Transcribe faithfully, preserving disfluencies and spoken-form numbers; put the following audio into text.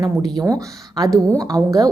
முடியும். அதுவும் அவங்க.